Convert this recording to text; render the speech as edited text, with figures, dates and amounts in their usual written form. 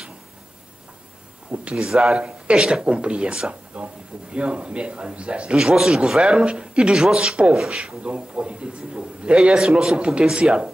Utilizar esta compreensão dos vossos governos e dos vossos povos. É esse o nosso potencial.